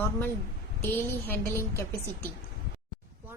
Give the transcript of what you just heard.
Normal daily handling capacity.